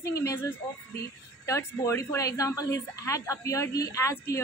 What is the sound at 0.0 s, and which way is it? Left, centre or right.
Speech, left.